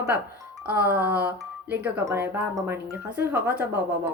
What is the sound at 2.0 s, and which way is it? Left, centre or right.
Speech, right.